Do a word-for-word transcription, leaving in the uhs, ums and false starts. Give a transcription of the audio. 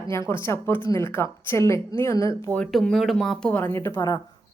ഞാൻ കുറച്ച് അപ്പുറത്ത് നിൽക്കാം, ചെല്ല്, നീ ഒന്ന് പോയിട്ട് ഉമ്മയോട് മാപ്പ് പറഞ്ഞിട്ട് പറ.